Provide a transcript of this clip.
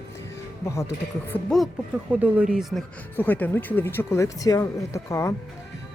Багато таких футболок поприходило різних. Слухайте, ну чоловіча колекція така.